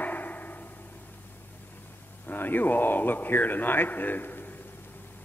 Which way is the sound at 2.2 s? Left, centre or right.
Left.